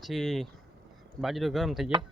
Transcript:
પછી બાજરો ગરમ થઈ જાય.